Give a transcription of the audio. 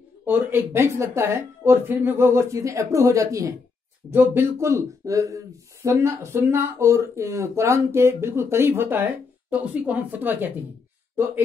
और एक बेंच लगता है और फिर में वो चीज़ें अप्रूव हो जाती हैं जो बिल्कुल सुन्ना और कुरान के बिल्कुल करीब होता है, तो उसी को हम फतवा कहते हैं। तो।